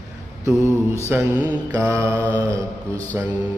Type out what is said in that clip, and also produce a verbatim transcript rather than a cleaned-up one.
તું શંકા કુશંકા.